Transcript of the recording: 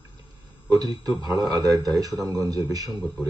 অতিরিক্ত ভাড়া আদায়ের দায়ে সুনামগঞ্জের বিশ্বম্ভরপুরে।